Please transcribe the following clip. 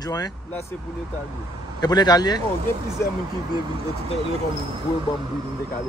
Di w anyen? La se pou leta li ye. E pou leta li ye? Oh, gen plizyè moun ki vle vin, e tout yo konn voye ban m bri pou m te ka.